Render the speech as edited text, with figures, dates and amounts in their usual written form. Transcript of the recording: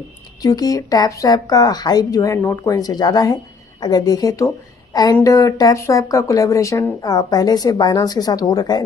क्योंकि tap swap का hype जो है नोटकॉइन से ज़्यादा है अगर देखें तो। And tap swap का कोलेबोरेशन पहले से बाइनांस के साथ हो रखा है।